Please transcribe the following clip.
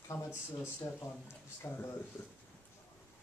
Comments, Steph, on just kind of a